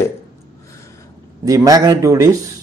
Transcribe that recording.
The magnitude is